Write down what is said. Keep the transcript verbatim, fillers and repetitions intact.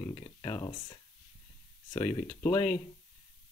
Else. So you hit play.